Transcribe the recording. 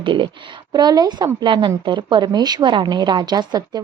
दिले. प्रलय संपल्यानंतर परमेश्वराने राजा सत्य.